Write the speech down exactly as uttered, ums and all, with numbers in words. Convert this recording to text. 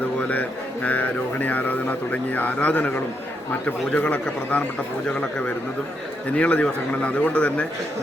അതുപോലെ രോഹിണി ആരാധന തുടങ്ങിയ ആരാധനകളും മറ്റ് പൂജകളൊക്കെ, പ്രധാനപ്പെട്ട പൂജകളൊക്കെ വരുന്നതും ഇനിയുള്ള ദിവസങ്ങളിൽ. അതുകൊണ്ട് തന്നെ.